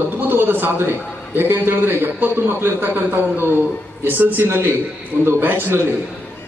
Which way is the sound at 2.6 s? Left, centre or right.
Right.